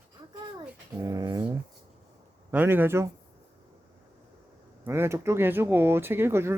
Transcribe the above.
아까가 나연이가 해줘. 나연이가 쪽쪽이 해주고 책 읽어줄.